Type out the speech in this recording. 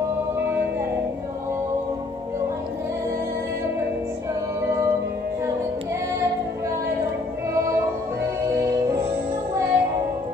That I know, though I never could show how it kept right on growing. The way.